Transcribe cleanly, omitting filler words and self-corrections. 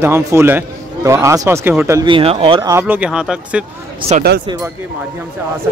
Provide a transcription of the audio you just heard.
धाम full है, तो आसपास के होटल भी हैं और आप लोग यहाँ तक सिर्फ शटल सेवा के माध्यम से आ सकते।